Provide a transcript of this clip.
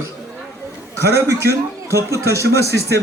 Karabük'ün toplu taşıma sistemi.